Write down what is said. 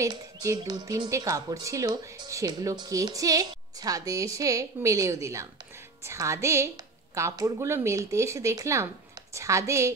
যে দু তিনটে কাপড় ছিল সেগুলো কেচে ছাদে এসে মেলেও দিলাম। ছাদে কাপড়গুলো মেলতে এসে দেখলাম ছাদে।